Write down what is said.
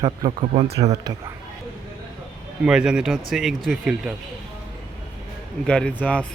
7,50,000 টাকা। ভাইজান, এটা হচ্ছে এক্সো ফিল্টার। গাড়ি যা আছে।